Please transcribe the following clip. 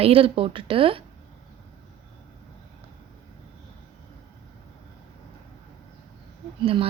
Spiral போட்டுட்டு இந்த மாதிரி.